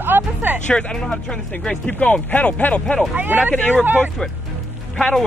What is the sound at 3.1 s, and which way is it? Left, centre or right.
Speech, right.